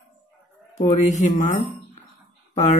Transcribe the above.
পৰিসীমাৰ।